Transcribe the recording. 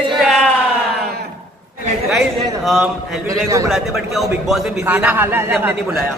Guys Elvish भाई को बुलाते, बट क्या वो बिग बॉस में बिजी ना, इसलिए हमने नहीं बुलाया।